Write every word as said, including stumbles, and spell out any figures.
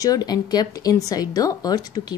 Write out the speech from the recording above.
And kept inside the earth to keep.